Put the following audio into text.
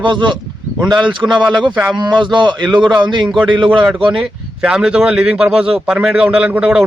Purpose ఉండాల్సుకున్న వాళ్ళకు farm house లో ఇల్లు కూడా ఉంది. ఇంకోటి ఇల్లు కూడా కట్టుకొని ఫ్యామిలీతో కూడా living purpose permanent గా ఉండాలనుకుంటే కూడా.